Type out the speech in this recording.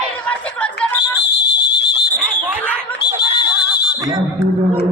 Last.